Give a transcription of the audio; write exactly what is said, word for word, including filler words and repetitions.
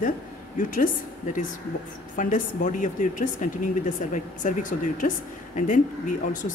The uterus, that is fundus body of the uterus, continuing with the cervix, cervix of the uterus, and then we also